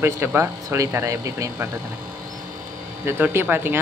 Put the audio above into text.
By ஸ்டெப்பாக சொல்லித்தரேன் எப்படி க்ளீன் பண்ணுறதுன்னு. இந்த தொட்டியை பார்த்தீங்கன்னா.